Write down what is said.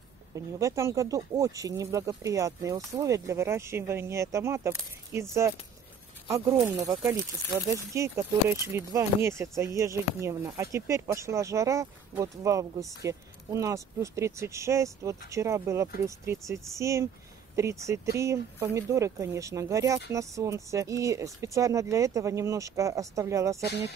В этом году очень неблагоприятные условия для выращивания томатов из-за огромного количества дождей, которые шли 2 месяца ежедневно. А теперь пошла жара, вот в августе у нас плюс 36, вот вчера было плюс 37, 33. Помидоры, конечно, горят на солнце. И специально для этого немножко оставляла сорняки.